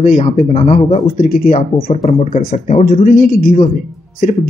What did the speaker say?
यहाँ पे बनाना होगा, उस तरीके के आप ऑफर प्रमोट कर सकते हैं। और ज़रूरी नहीं है कि गिव अवे, सिर्फ।